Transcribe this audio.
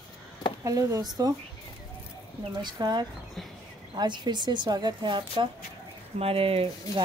Hello दोस्तों, नमस्कार। आज फिर से स्वागत है आपका हमारे।